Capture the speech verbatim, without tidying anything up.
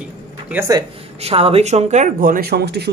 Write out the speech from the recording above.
ঠিক আছে? স্বাভাবিক সংখ্যার ঘনের সমষ্টি।